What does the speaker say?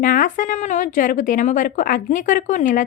నాశనమును జరుగు దినము వరకు అగ్ని కొరకు.